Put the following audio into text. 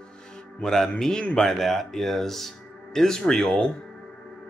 What I mean by that is Israel.